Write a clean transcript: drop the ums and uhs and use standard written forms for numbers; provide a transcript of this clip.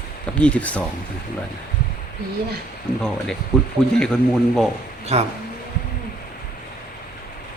กับ 22 นะว่านะ ผีน่ะ มันบอกเด็กผู้ใหญ่คนมูลบอก ครับ